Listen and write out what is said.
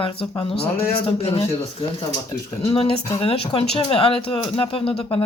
Bardzo panu za to Ale ja dopiero wystąpienie. się rozkręcam, a tu już kończę. No niestety, no już kończymy, ale to na pewno do pana.